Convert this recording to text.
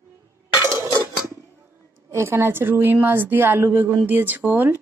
এখানে আছে রুই মাছ দিয়ে আলু বেগুন দিয়ে ঝোল।